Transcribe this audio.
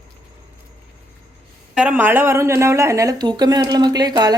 வேற மழை வரும்னு சொன்னாவில, அதனால தூக்கமே வரல மக்களே. காலம்.